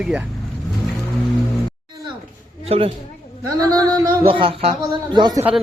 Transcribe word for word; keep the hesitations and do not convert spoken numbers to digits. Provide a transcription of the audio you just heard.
গিয়া। সব। না না না না না। খা খা, তুই খাটে।